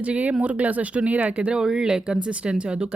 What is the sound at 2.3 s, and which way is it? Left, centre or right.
Speech, right.